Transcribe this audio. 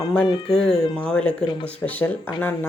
அம்மனுக்கு மாவிளக்கு ரொம்ப ஸ்பெஷல். ஆனால்